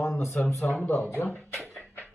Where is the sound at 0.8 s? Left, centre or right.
Left.